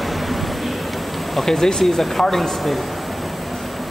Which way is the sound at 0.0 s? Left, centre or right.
Centre.